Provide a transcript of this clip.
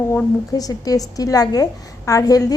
ওর মুখে সে টেস্টি লাগে আর হেলদি।